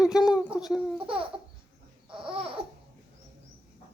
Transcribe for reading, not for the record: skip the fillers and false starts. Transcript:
কেমন করছে?